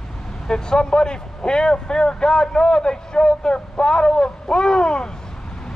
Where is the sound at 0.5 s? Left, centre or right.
Centre.